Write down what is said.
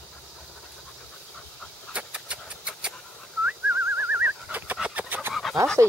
I see.